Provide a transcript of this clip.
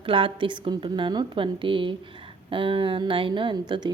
Cloth తీసుకుంటున్నాను. 29 ఎంతో.